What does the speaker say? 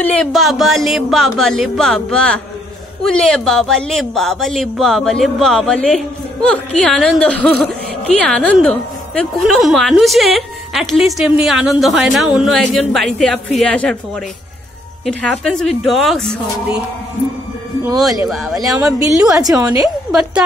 লে বাবা লে বাবা লে বাবা, উলে বাবা লে বাবা লে বাবা লে বাবা লে, ও কি আনন্দ, কি আনন্দ! কোনো মানুষের অ্যাটলিস্ট এমনি আনন্দ হয় না অন্য একজন বাড়িতে ফিরে আসার পরে। It happens with dogs only. ওলে বাবা লে, আমার বিল্লু আছে অনেক, বাট।